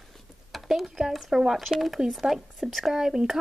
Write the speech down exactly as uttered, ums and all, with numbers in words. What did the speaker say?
Thank you guys for watching. Please like, subscribe, and comment.